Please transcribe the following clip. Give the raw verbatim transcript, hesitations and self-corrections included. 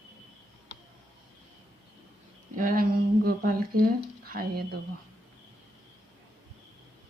এবার আমি গোপালকে খাইয়ে দেবো।